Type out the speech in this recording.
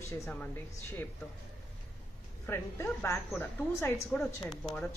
చేసామండి షేప్తో. Front back కూడా two sides కూడా వచ్చాయి బార్డర్.